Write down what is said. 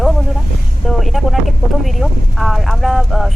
বন্ধুরা, তো এটা কোণার্কের প্রথম ভিডিও। আর আমরা